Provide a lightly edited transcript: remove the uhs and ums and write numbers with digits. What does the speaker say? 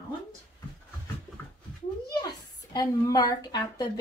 Yes, and mark at the